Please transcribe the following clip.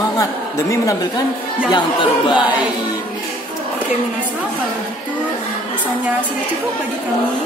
Semangat demi menampilkan yang terbaik. Oke, minasan, kalau gitu rasanya sudah cukup bagi kami.